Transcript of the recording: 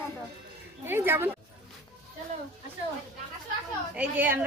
এই যেমন। এই যে আমরা।